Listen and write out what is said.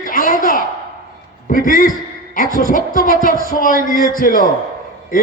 আলাদা। ব্রিটিশ 170 বছর সময় নিয়েছিল।